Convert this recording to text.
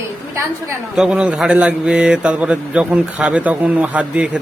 তুমি টানছো কেন? তখন ওর ঘাড়ে লাগবে, তারপরে যখন খাবে তখন ও হাত দিয়ে খেতে।